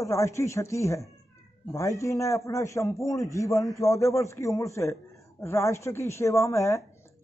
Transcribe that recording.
राष्ट्रीय क्षति है। भाई जी ने अपना संपूर्ण जीवन 14 वर्ष की उम्र से राष्ट्र की सेवा में।